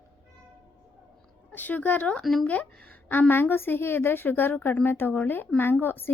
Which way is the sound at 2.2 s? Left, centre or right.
Centre.